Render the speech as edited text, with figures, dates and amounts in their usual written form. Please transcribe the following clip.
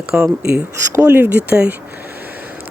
І в школі в дітей.